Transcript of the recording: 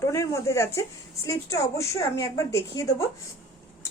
কটনের মধ্যে যাচ্ছে। স্লিভসটা অবশ্যই আমি একবার দেখিয়ে দেবো।